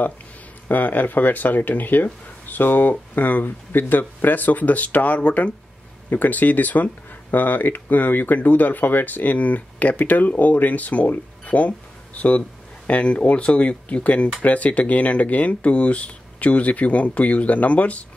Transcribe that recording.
Alphabets are written here. So with the press of the star button, you can see this one. You can do the alphabets in capital or in small form. So, and also you can press it again and again to choose if you want to use the numbers.